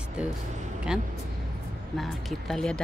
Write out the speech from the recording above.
Tuh kan. Nah, kita lihat.